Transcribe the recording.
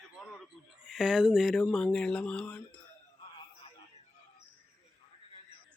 ഏത് നേരവും മാങ്ങയുള്ള മാവാണ്.